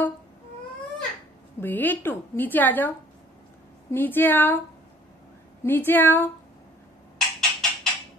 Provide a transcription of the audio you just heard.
बेटू नीचे आ जाओ, नीचे आओ, नीचे आओ।